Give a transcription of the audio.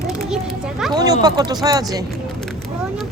이게 더 작아? 도훈이 오빠 것도 사야지. 도훈이.